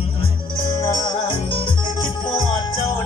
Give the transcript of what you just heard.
คิดฮอดเจ้า